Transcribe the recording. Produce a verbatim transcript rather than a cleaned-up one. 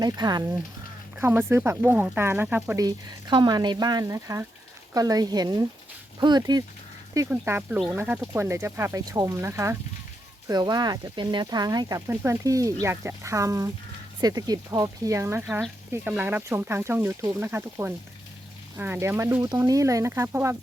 ได้ผ่านเข้ามาซื้อผักบุ้งของตานะคะ พอดีเข้ามาในบ้านนะคะ ก็เลยเห็นพืชที่ที่คุณตาปลูกนะคะ ทุกคนเดี๋ยวจะพาไปชมนะคะ เผื่อว่าจะเป็นแนวทางให้กับเพื่อนๆที่อยากจะทำเศรษฐกิจพอเพียงนะคะ ที่กำลังรับชมทางช่อง YouTube นะคะ ทุกคน อ่าเดี๋ยวมาดูตรงนี้เลยนะคะ เพราะว่า